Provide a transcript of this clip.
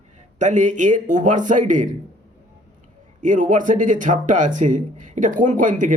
তাহলে এর ওভারসাইডে যে ছাপটা আছে এটা কোন কয়েন থেকে?